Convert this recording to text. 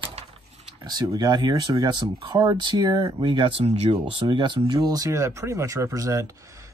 Let's see what we got here. So we got some cards here. We got some jewels. So we got some jewels here that pretty much represent